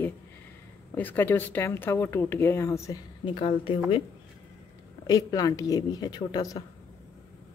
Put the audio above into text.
इसका जो स्टेम था वो टूट गया यहाँ से निकालते हुए। एक प्लांट ये भी है छोटा सा।